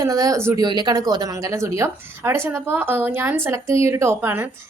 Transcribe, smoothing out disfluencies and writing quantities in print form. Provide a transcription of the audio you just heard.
ചെന്നത് സുഡിയോയിലേക്കാണ്, കോതമംഗലം സുഡിയോ. അവിടെ ചെന്നപ്പോൾ ഞാൻ സെലക്ട് ചെയ്ത ഒരു ടോപ്പാണ്.